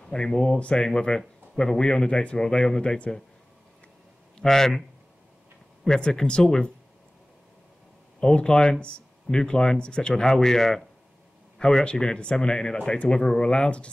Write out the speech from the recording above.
anymore, saying whether we own the data or they own the data. We have to consult with old clients, new clients, etc., on how we're actually going to disseminate any of that data, whether we're allowed to